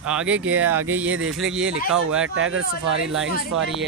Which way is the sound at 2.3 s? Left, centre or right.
Right.